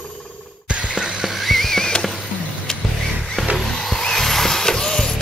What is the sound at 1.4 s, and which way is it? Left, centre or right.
Music, centre.